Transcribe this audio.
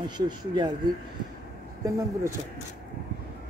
Su gəldi. Və mən bura çatmışam.